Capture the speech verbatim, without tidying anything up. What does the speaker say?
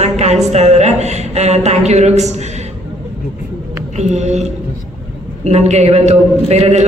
ಕಾಣಿಸ್ತಾ ಇದ್ದಾರೆ. Thank you ರುಕ್ಸ್. ನನಗೆ ಇವತ್ತು ಬೇರೆದೆಲ್ಲ.